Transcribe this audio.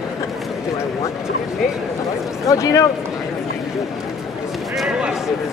Do I want to? Go, Gino.